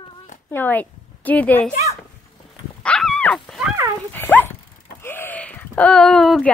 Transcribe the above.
No, wait. Do this. Ah! Oh, God.